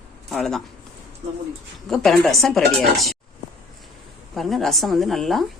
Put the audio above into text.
அவ்வளோதான், பிரண்டை ரசம் இப்போ ரெடி ஆயிடுச்சு. பாருங்கள், ரசம் வந்து நல்லா.